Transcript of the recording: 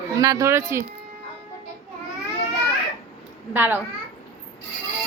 না, ধরেছি, দাঁড়াও।